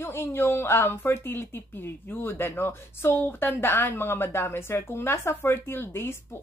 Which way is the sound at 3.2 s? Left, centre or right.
Left.